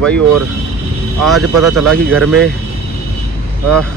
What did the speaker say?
भाई। और आज पता चला कि घर में।